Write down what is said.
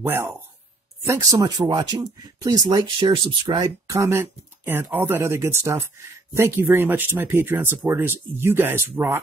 Well. Thanks so much for watching. Please like, share, subscribe, comment, and all that other good stuff. Thank you very much to my Patreon supporters. You guys rock.